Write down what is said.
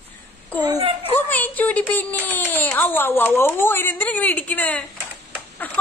കൊക്കു മേച്ചൂടി പിന്നെ. ഔ ഔ ഔ ഔ, ഇതെന്തിനാ ഇങ്ങനെ ഇടിക്കണേ?